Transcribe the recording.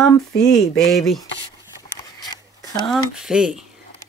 Comfy, baby. Comfy.